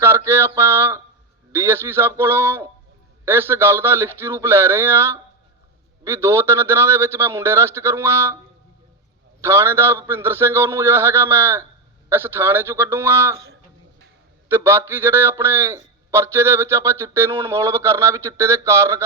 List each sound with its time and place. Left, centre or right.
0.0 s a sound: centre
1.5 s a man's voice: centre
9.4 s a man's voice: centre
14.5 s a man's voice: centre